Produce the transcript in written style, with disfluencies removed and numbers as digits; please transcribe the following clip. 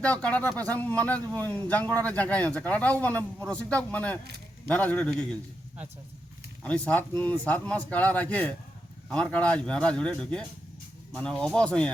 কাড়াটা পেশান মানে জাঙ্গড়াটা জাঁকাই আছে, কাড়াটাও মানে রসিকটাও মানে ভেড়া ঝুড়ে ঢুকে গেছে। আচ্ছা আচ্ছা। আমি 7 মাস কাড়া রাখে আমার কাড়া আজ ভেড়া ঝুড়ে ঢুকে মানে অবশ হয়ে।